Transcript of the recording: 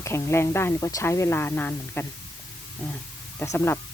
แข็งแรงได้นี่ก็ใช้เวลานานเหมือนกัน แต่สำหรับ